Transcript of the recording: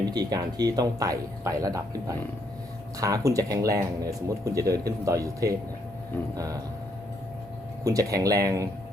วิธีการที่ต้องไต่ระดับขึ้นไป ขาคุณจะแข็งแรงเนี่ยสมมติคุณจะเดินขึ้นดอยสุเทพเนี่ย คุณจะแข็งแรง